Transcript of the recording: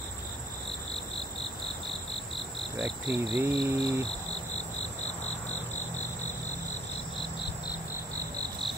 DirecTV.